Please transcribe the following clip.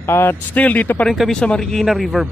At still, dito pa rin kami sa Marikina River.